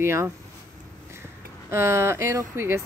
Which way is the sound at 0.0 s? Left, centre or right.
Right.